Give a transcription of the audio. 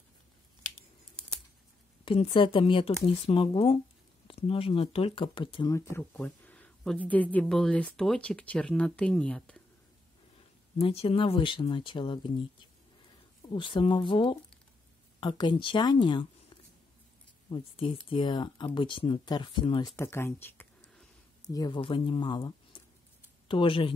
Пинцетом я тут не смогу. Тут нужно только потянуть рукой. Вот здесь, где был листочек, черноты нет. Значит, она выше начала гнить. У самого окончания, вот здесь, где обычно торфяной стаканчик, я его вынимала, тоже.